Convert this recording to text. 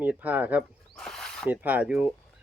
มีดผ้าครับ มีดผ้าอยู่